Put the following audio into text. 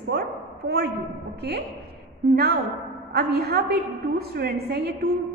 For you. Okay, now अब यहाँ पे टू स्टूडेंट्स हैं, ये टू।